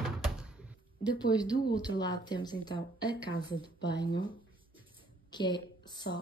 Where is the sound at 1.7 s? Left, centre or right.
Centre.